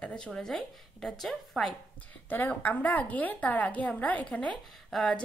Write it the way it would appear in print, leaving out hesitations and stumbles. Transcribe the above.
চলে যাই, এটা হচ্ছে 5। তাহলে আমরা আগে, তার আগে আমরা এখানে যে